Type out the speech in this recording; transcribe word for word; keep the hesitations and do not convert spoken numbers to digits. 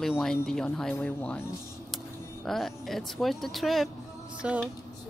Windy on Highway one, but it's worth the trip. So.